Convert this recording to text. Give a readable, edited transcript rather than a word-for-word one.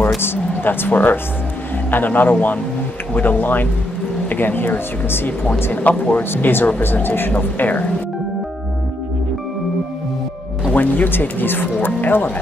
That's for earth. And another one with a line, again here as you can see, pointing upwards, is a representation of air. When you take these four elements,